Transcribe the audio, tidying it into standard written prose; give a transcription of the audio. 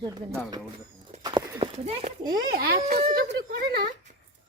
এই এত ছুটোছুটি করে না।